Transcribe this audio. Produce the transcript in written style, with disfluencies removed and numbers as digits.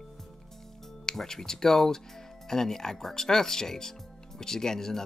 Retributor Gold, and then the Agrax Earthshade, which again is